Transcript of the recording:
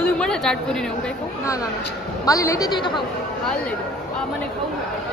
બધું મળે ચાટપુરી ને એવું કઈ ખાવું? ના ના ના, બાલી લઈ દેતી હોય તો ખાવું. હાલ લઈ દો. આ મને ખાવું.